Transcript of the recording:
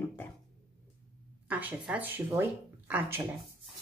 Așezați și voi acele.